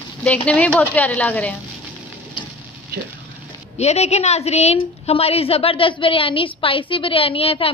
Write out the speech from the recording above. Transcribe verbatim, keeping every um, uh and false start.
देखने में ही बहुत प्यारे लग रहे हैं। ये देखिए नाजरीन, हमारी ज़बरदस्त बिरयानी, स्पाइसी बिरयानी है।